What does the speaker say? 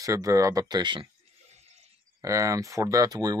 Set the adaptation. And for that we